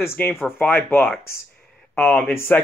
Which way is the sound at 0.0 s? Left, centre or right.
Left.